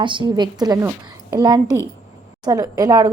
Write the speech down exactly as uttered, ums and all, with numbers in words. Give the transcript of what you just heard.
రాశి వ్యక్తులను ఎలాంటి అసలు ఎలా అడుగు.